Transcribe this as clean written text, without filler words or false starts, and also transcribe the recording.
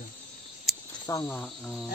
Sanga.